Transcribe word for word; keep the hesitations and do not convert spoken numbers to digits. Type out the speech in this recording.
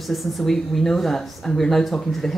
Assistance, so we, we know that, and we're now talking to the